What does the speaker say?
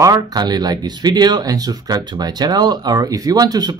Kindly like this video and subscribe to my channel, or if you want to support